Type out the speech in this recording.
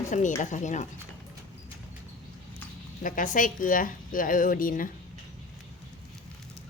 สำนีแล้วค่ะพี่น้อง แล้วก็ใส่เกลือ เกลือไอโอดีนนะ